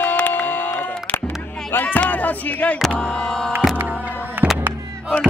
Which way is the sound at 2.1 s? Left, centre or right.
Left.